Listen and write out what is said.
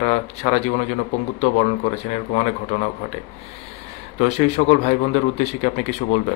সারা জীবনের জন্য পঙ্গুত্ব বরণ করেছেন, এরকম অনেক ঘটনাও ঘটে। তো সেই সকল ভাই বোনদের উদ্দেশ্যে কি আপনি কিছু বলবেন?